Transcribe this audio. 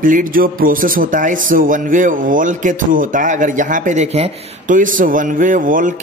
Complete जो process होता है इस one way wall के थ्रू होता है। अगर यहाँ पे देखें तो इस one way wall.